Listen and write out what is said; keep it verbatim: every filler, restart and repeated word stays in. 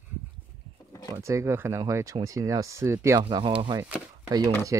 我这个可能会重新要撕掉，然后会会用一些。